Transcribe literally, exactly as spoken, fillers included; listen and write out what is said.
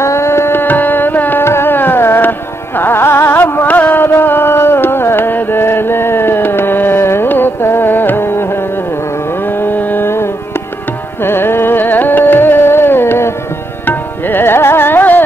हमारा। Yeah.